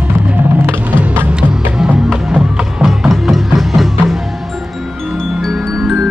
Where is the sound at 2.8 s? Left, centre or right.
Centre.